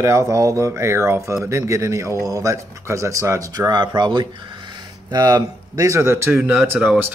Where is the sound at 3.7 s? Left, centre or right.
Right.